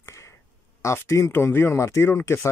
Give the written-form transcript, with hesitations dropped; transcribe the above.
Αυτήν των δύο μαρτύρων και θα